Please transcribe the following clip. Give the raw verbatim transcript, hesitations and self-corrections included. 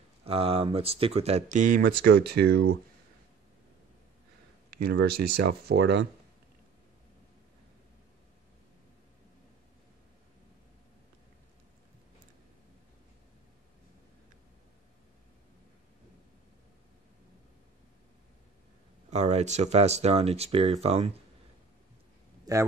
Um, let's stick with that theme. Let's go to University of South Florida. All right, so fast there on the Xperia phone. And